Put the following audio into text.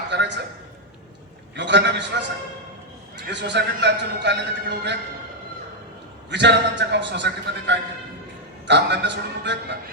करायचं, लोकांना विश्वास आहे. हे सोसायटीतले आमचे लोक आलेले तिकडे उभे आहेत. विचारा त्यांच्या गाव सोसायटीमध्ये काय केलं, काम धंदा सोडून उभे आहेत ना.